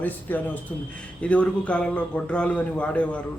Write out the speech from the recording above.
పరిస్థితి అని వస్తుంది. ఇదివరకు కాలంలో గొడ్రాలు అని వాడేవారు.